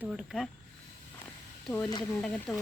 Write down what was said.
കൊടുക്കുക. തോലിടുന്നുണ്ടെങ്കിൽ.